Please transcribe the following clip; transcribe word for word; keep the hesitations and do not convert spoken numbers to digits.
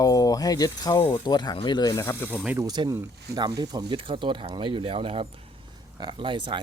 ให้ยึดเข้าตัวถังไว้เลยนะครับเดี๋ยวผมให้ดูเส้นดำที่ผมยึดเข้าตัวถังไว้อยู่แล้วนะครับ ไล่สาย